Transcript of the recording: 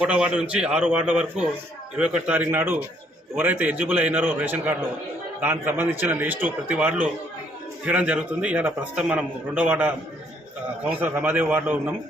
1వ వార్డు నుంచి 6 వార్డుల వరకు 21 తారీఖు నాడు ఎవరైతే ఎలిజిబుల్ అయినారో రేషన్ కార్డులో దానికి సంబంధించిన లిస్టు ప్రతి వార్డులో ఇవ్వడం జరుగుతుంది. ఇలా ప్రస్తుతం మనం 2వ వార్డు కౌన్సిలర్ రమాదేవి వార్డులో ఉన్నాం.